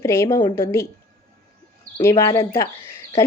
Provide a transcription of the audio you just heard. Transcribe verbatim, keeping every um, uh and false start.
ప్రేమ ఉంటుంది. వారంతా.